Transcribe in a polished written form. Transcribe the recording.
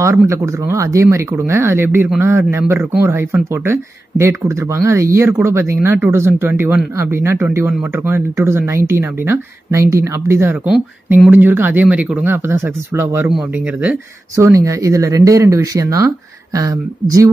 ஃபார்மெட்டில் கொடுத்துருக்காங்களோ அதே மாதிரி கொடுங்க. அதில் எப்படி இருக்கும்னா நம்பர் இருக்கும், ஒரு ஹைஃபன் போட்டு டேட் கொடுத்துருப்பாங்க. அது இயர் கூட பார்த்தீங்கன்னா 2021 அப்படின்னா 21 மட்டும் இருக்கும், 2019 அப்படின்னா 19 அப்படி தான் இருக்கும். நீங்கள் முடிஞ்ச வரைக்கும் அதே மாதிரி கொடுங்க, அப்போ தான் சக்ஸஸ்ஃபுல்லாக வரும் அப்படிங்கிறது. ஸோ நீங்கள் இதில் ரெண்டே ரெண்டு விஷயந்தான். ஜிஓ.